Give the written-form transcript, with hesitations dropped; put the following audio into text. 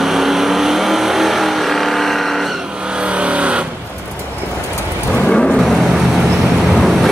(no speech)